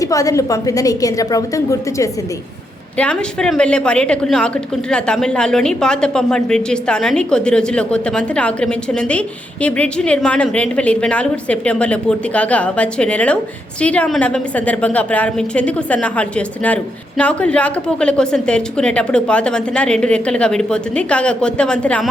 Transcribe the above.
ప్రతిపాదనలు పంపిందని కేంద్ర ప్రభుత్వం గుర్తు చేసింది. రామేశ్వరం వెళ్లే పర్యాటకులను ఆకట్టుకుంటున్న తమిళనాడులోని పాత పంబన్ బ్రిడ్జి స్థానాన్ని కొద్ది రోజుల్లో కొత్త వంతెన ఆక్రమించనుంది. ఈ బ్రిడ్జి నిర్మాణం 2024 సెప్టెంబర్లో పూర్తి కాగా వచ్చే నెలలో శ్రీరామనవమి సందర్భంగా ప్రారంభించేందుకు సన్నాహాలు చేస్తున్నారు. నౌకలు రాకపోకల కోసం తెరుచుకునేటప్పుడు పాత వంతెన రెండు రెక్కలుగా విడిపోతుంది. కాగా కొత్త వంతెన.